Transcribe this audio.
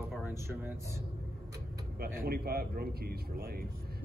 Our instruments. About 25 drum keys for Lane.